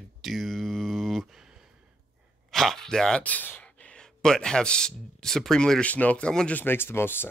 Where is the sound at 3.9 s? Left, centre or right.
Centre.